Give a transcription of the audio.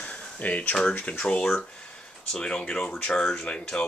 A charge controller so they don't get overcharged, and I can tell